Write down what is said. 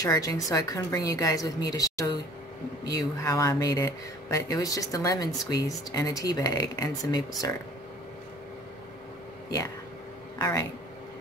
Charging, so I couldn't bring you guys with me to show you how I made it, but it was just a lemon squeezed and a tea bag and some maple syrup. Yeah. All right.